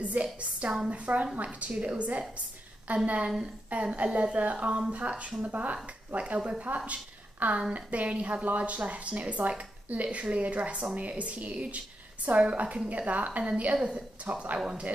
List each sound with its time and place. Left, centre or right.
0.0 s a woman's voice: right
6.9 s a sound: right
7.7 s a woman's voice: right